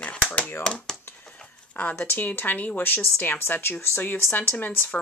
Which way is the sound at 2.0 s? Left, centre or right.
Left.